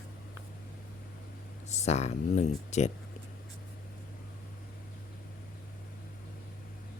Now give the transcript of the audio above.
317